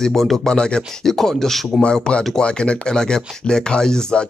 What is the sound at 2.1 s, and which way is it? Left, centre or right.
Speech, centre.